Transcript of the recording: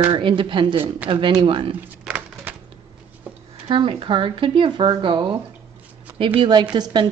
Independent of anyone. Hermit card could be a Virgo. Maybe you like to spend